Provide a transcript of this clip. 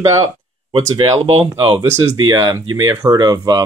About what's available. Oh, this is the, you may have heard of